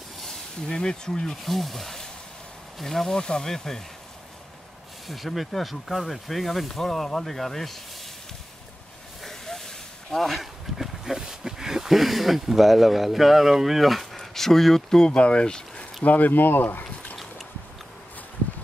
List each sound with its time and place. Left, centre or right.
0.7 s speech: centre
1.3 s speech: centre
3.2 s speech: centre
5.0 s speech: centre
9.2 s a sound: centre
14.1 s speech: centre; by 15.8 s left
16.0 s speech: left